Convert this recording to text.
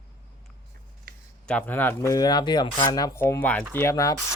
จับถนัดมือนะครับที่สำคัญนะครับคมหวานเจี๊ยบนะครับ